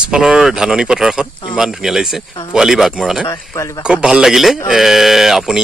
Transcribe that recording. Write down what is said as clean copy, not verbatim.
পিছফালৰ ধাননি পথাৰখন ইমান ধুনীয়া লাগিছে, পোৱালি বাঘমৰা নে? খুব ভাল লাগিলে। আপুনি।